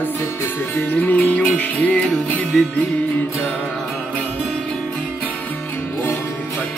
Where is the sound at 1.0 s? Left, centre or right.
Left.